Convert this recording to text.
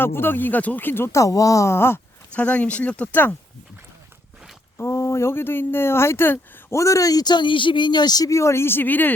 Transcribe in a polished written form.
구더기가 좋긴 좋다. 와, 사장님 실력도 짱. 여기도 있네요. 하여튼 오늘은 2022년 12월 21일.